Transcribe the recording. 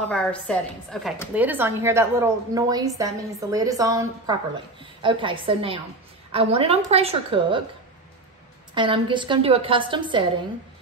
Of our settings. Okay, lid is on. You hear that little noise? That means the lid is on properly. Okay, so now I want it on pressure cook, and I'm just gonna do a custom setting.